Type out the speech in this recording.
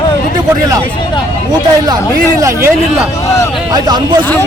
ದುಡ್ಡು ಕೊಟ್ಟಿಲ್ಲ, ಊಟ ಇಲ್ಲ, ನೀರಿಲ್ಲ, ಏನಿಲ್ಲ. ಆಯ್ತು, ಅನುಭವಿಸಿ.